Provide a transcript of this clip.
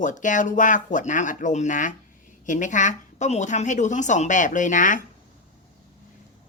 วดแก้วหรือว่าขวดน้ำอัดลมนะ เห็นไหมคะป้าหมูทำให้ดูทั้งสองแบบเลยนะ